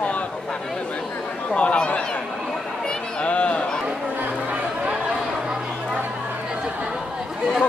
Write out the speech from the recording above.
พอฝากด้วยไหมพอเราด้วย เออ